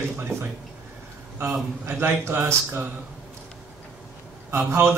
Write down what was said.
Qualified. I'd like to ask how